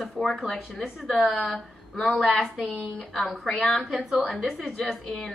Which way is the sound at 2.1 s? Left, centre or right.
Centre.